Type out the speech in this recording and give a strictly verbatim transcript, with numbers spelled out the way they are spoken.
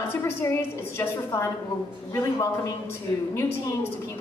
Not super serious, it's just for fun. We're really welcoming to new teams, to people.